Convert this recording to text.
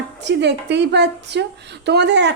দেখতেই পাচ্ছ তোমাদের।